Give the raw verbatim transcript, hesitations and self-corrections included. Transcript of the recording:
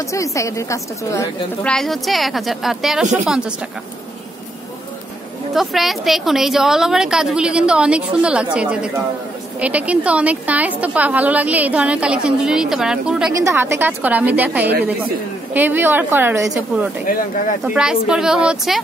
হচ্ছে ওই সাইডের কাজটা চলে আসবে। তো প্রাইস হচ্ছে এক হাজার তেরোশো পঞ্চাশ টাকা। তো ফ্রেন্ডস দেখুন, এই যে অল ওভারের কাজগুলি কিন্তু অনেক সুন্দর লাগছে। এই যে দেখুন, এটা কিন্তু অনেক নাইস। তো ভালো লাগলে এই ধরনের কালেকশনগুলি নিতে পারেন। আর পুরোটা কিন্তু হাতে কাজ করা, আমি দেখাই, এই যে দেখুন হেভি ওয়ার্ক করা রয়েছে পুরোটাই। তো প্রাইস পড়বে হচ্ছে।